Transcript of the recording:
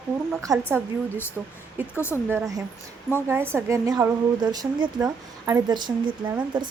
पूर्ण खालचा व्ह्यू दिसतो, इतकं सुंदर आहे. मग काय, सगळ्यांनी हळूहळू दर्शन घेतलं आणि दर्शन घेतल्यानंतर.